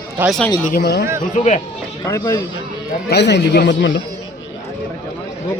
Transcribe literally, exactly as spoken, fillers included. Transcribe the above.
काय सांगितली किंमत? काय पाहिजे? काय सांगितली किंमत म्हणलं?